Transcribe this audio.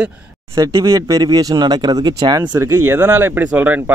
Certificate verification நடக்கிறதுக்கு chance இருக்குது. எதனால் இப்படி சொல்கிறேன்னு.